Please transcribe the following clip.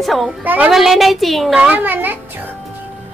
ชงโอ้ยมันเล่นได้จริงเนาะ มันนะ